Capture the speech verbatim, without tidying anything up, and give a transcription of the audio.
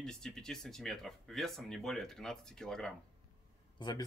пяти сантиметров, весом не более тринадцати килограмм. За